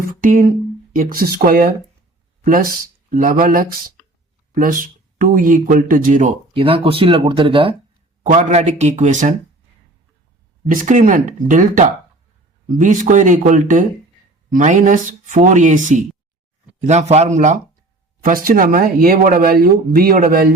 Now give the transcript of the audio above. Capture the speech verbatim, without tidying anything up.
Fifteen x square plus eleven x plus two equal to zero. இதுதான் கொஸ்டினில் கொடுத்துருக்க quadratic equation. Discriminant delta b square equal to minus four ac. இதுதான் formula. First நம்ம ஏவோட value, பியோட value.